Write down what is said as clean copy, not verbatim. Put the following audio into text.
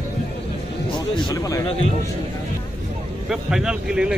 बे final गेलेलाय।